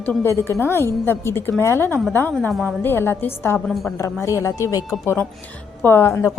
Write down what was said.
துண்டு எதுக்குன்னா இதுக்கு மேலே நம்ம வந்து எல்லாத்தையும் ஸ்தாபனம் பண்ணுற மாதிரி எல்லாத்தையும் வைக்க போகிறோம். இப்போ அந்த.